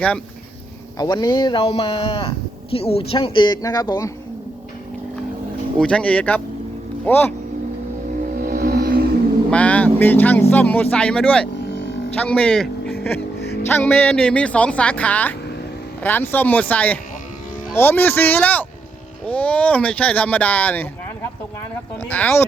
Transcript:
ครับ เอาวันนี้เรามา ที่อู่ช่างเอกนะครับผม อู่ช่างเอกครับ โอ้ มามีช่างซ่อมมอเตอร์ไซค์มาด้วย ช่างเมย์ ช่างเมย์นี่มีสองสาขา ร้านซ่อมมอเตอร์ไซค์ โอ้มีสีแล้ว โอ้ไม่ใช่ธรรมดานี่ ตกงานครับตกงานครับตอนนี้ เอา